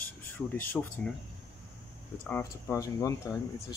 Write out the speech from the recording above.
Through this softener, but after passing one time it has